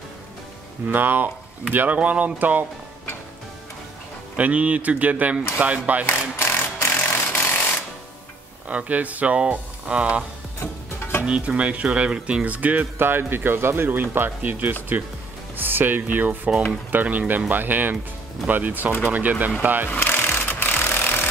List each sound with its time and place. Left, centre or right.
0.8 s speech: right
2.0 s speech: right
4.4 s speech: right
6.0 s a sound: left
8.6 s speech: right
11.2 s speech: right
12.4 s speech: right
13.0 s speech: right
19.9 s wood: left